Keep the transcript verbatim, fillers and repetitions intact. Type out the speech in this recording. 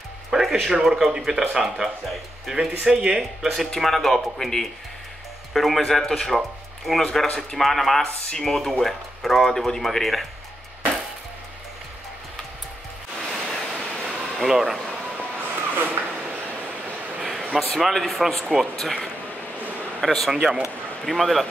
Quando è che esce il workout di Pietrasanta? Il ventisei e la settimana dopo, quindi per un mesetto ce l'ho. Uno sgarro a settimana, massimo due, però devo dimagrire. Allora, massimale di front squat. Adesso andiamo prima della